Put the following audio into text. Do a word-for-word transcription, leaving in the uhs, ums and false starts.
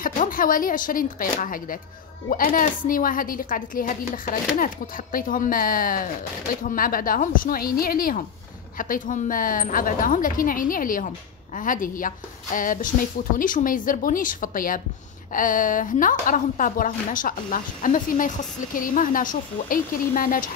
نحطهم حوالي عشرين دقيقة هكذاك. وأنا السنيوه هذه اللي قعدت لي هذه الأخرى البنات كنت حطيتهم حطيتهم مع بعضهم، وشنو عيني عليهم، حطيتهم مع بعضهم لكن عيني عليهم. هذه هي باش ما يفوتونيش وما يزربونيش في الطياب. آه هنا راهم طابو، راهم ما شاء الله. اما فيما يخص الكريمة هنا شوفوا اي كريمة ناجحة.